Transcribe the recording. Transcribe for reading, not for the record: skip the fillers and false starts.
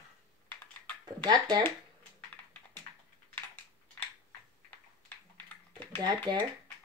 Put that there. Put that there.